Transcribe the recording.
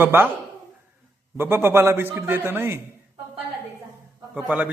बाबा बाबा, पप्पाला बिस्किट देता नाही? पप्पाला द्यायचा. पप्पाला.